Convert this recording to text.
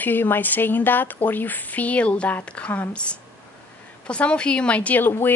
You might saying that, or you feel that comes. For some of you, you might deal with